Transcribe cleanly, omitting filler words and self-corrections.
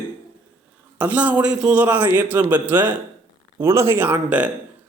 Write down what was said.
அல்லாஹ்வுடைய தூதராக ஏற்றம் பெற்ற உலகை ஆண்ட.